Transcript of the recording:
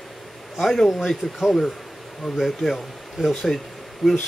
I don't like the color of that Dell. They'll say, we'll